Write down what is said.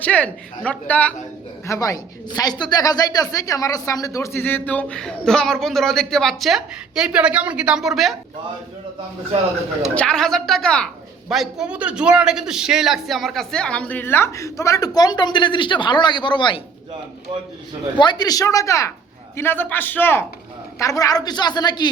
নটটা হ্যাঁ ভাই, সাইজ তো দেখা যাইতেছে, ক্যামেরার সামনে ধরছি যেহেতু, তো আমার বন্ধুরাও দেখতে পাচ্ছে। এই পেয়ারা কেমন কি দাম পড়বে? 4000 টাকা। ভাই কবুতর জোড়াটা কিন্তু সেই লাগছে আমার কাছে, আলহামদুলিল্লাহ। তোমার একটু কম টম দিলে জিনিসটা ভালো লাগে বড় ভাই। 3500 টাকা, 3500। তারপর আরো কিছু আছে নাকি?